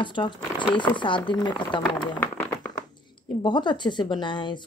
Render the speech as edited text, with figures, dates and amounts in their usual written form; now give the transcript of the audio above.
Stock 6 से 7 दिन में ख़त्म हो गया। ये बहुत अच्छे से बना है।